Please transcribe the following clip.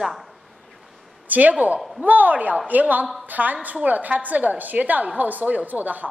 啊。结果末了，阎王谈出了他这个学到以后所有做的好。